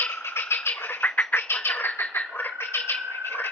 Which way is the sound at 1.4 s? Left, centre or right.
Left.